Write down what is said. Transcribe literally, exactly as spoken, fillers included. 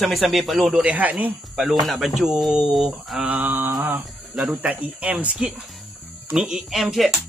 Sambil-sambil Pak Long duduk rehat ni, Pak Long nak bancuh uh, larutan E M sikit. Ni E M cik.